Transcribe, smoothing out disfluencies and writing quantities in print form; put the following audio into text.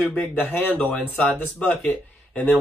Too big to handle inside this bucket. And then